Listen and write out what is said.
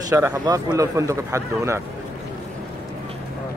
الشارع هذاك ولا الفندق بحده هناك؟